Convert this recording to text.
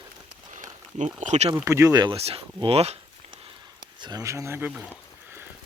Ну, хоча б поділилася. О! Це вже найби було.